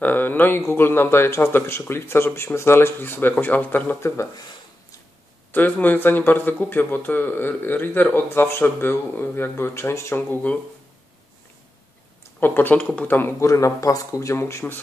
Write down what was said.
No i Google nam daje czas do 1 lipca, żebyśmy znaleźli sobie jakąś alternatywę. To jest moim zdaniem bardzo głupie, bo to Reader od zawsze był jakby częścią Google. Od początku był tam u góry na pasku, gdzie mogliśmy